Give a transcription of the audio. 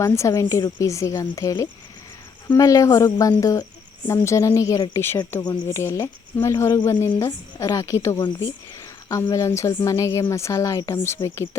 170 ರುಪೀಸಿಗೆ ಅಂಥೇಳಿ. ಆಮೇಲೆ ಹೊರಗೆ ಬಂದು ನಮ್ಮ ಜನನಿಗೆ ಎರಡು ಟಿ ಶರ್ಟ್ ತೊಗೊಂಡ್ವಿ ರೀ ಅಲ್ಲೇ. ಆಮೇಲೆ ಹೊರಗೆ ಬಂದಿಂದ ರಾಖಿ ತೊಗೊಂಡ್ವಿ. ಆಮೇಲೆ ಒಂದು ಸ್ವಲ್ಪ ಮನೆಗೆ ಮಸಾಲ ಐಟಮ್ಸ್ ಬೇಕಿತ್ತು.